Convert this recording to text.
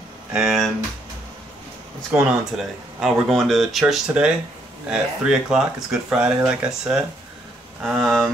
And what's going on today? Oh, we're going to church today at 3 o'clock. It's Good Friday, like I said.